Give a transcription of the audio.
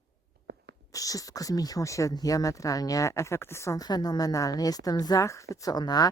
Wszystko zmieniło się diametralnie, efekty są fenomenalne, jestem zachwycona.